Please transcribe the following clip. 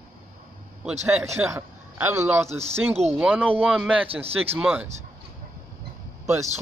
Which, heck, I haven't lost a single one-on-one match in 6 months. But it's